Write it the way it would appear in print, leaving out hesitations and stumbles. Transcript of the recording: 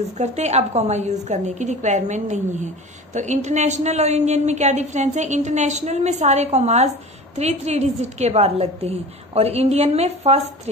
करते, अब comma use करने की रिक्वायरमेंट नहीं है। तो इंटरनेशनल और इंडियन में क्या डिफरेंस है? इंटरनेशनल में सारे कॉमास 3 3 डिजिट के बाद लगते हैं और इंडियन में फर्स्ट।